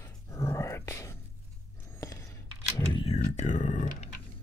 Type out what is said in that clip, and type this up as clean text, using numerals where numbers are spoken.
Right. So you go.